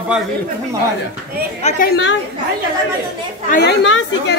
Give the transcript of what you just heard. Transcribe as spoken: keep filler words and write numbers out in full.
Aquí hay más. Ahí hay más si quieres.